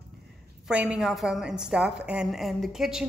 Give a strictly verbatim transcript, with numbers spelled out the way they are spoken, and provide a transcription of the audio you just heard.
framing of them and stuff. And, and the kitchen.